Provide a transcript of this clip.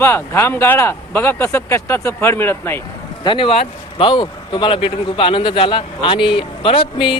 घाम गाळा, बघा कसं कष्टाचं फळ मिळत नाही. धन्यवाद भाऊ, तुम्हाला भेटून खूप आनंद झाला आणि परत मी.